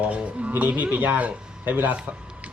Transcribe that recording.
ทีนี้พี่ไปย่างใช้เวลา